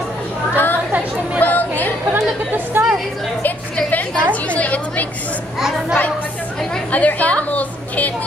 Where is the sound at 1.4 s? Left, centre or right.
Left.